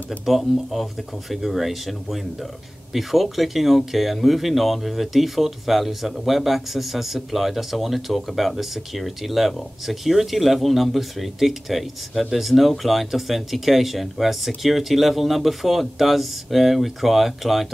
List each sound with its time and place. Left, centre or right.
0.2 s speech: centre